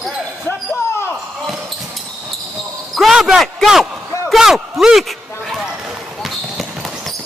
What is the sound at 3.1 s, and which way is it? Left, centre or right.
Speech, centre.